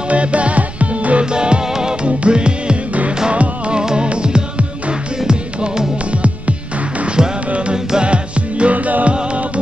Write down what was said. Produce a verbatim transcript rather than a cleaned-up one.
Way back, and your love will bring me home. Traveling fast, and your love.